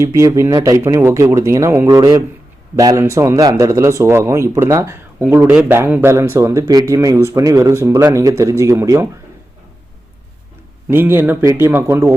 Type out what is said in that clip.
UPI பின்னை type பண்ணி okay கொடுத்தீங்கன்னா உங்களுடைய பேலன்ஸும் வந்து அந்த இடத்துல ஷோ ஆகும். இப்படி தான் உங்களுடைய பேங்க் பேலன்ஸை வந்து பேடிஎம்மை யூஸ் பண்ணி வெறும் சிம்பிளாக நீங்கள் தெரிஞ்சிக்க முடியும். நீங்கள் என்ன பேடிஎம் அக்கௌண்ட்